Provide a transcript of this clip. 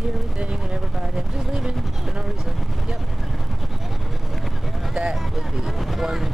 Everything and everybody. I'm just leaving for no reason. Yep. That would be one.